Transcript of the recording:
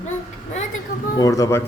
Bak nerede kapı? Orada bak.